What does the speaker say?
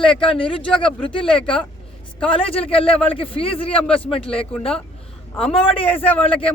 లేక, నిరుద్యోగ భృతి లేక, కాలేజీలకు వెళ్ళే వాళ్ళకి ఫీజు రియంబర్స్మెంట్ లేకుండా, అమ్మఒడి వేసే వాళ్ళకి.